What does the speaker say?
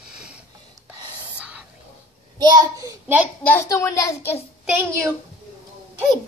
Sorry. Yeah, that's the one that can sting you. Hey.